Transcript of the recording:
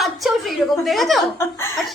খাচ্ছেও সেই রকম, দেখেছো? আর।